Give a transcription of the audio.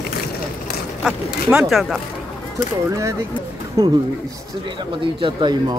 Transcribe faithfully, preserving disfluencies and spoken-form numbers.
あ、まんちゃんだ。ちょっとお願いでき失礼なこと言っちゃった今。